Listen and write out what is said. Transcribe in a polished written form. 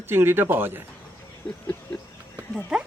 চিংড়িটা পাওয়া যায়। দাদা।